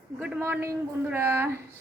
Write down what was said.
Good morning বন্ধুরা।